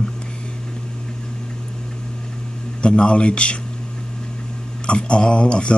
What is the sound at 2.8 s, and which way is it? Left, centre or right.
Speech, left.